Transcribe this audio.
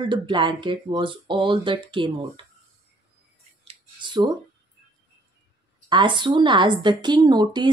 Blanket was all that came out. So, as soon as the king noticed